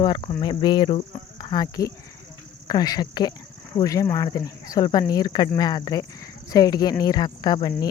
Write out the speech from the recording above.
ವಾರಕ್ಕೊಮ್ಮೆ ಬೇರು ಹಾಕಿ ಕಳಶಕ್ಕೆ ಪೂಜೆ ಮಾಡ್ತೀನಿ. ಸ್ವಲ್ಪ ನೀರು ಕಡಿಮೆ ಆದರೆ ಸೈಡ್ಗೆ ನೀರು ಹಾಕ್ತಾ ಬನ್ನಿ.